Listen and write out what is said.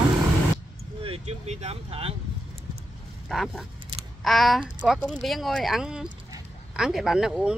Người chuẩn bị 8 tháng. 8 tháng. À, có công viên ngồi ăn cái bánh này uống.